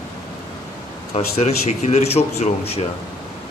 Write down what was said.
Taşların şekilleri çok güzel olmuş ya.